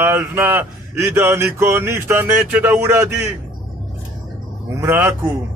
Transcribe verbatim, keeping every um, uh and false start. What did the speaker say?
Lažna i da niko ništa neće da uradi. U mraku.